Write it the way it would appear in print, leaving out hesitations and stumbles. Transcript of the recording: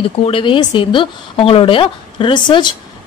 இது கூடவே சேர்ந்து உங்களுடைய ரிசர்ச்.